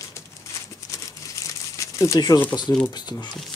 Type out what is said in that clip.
Это еще запасные лопасти нашел.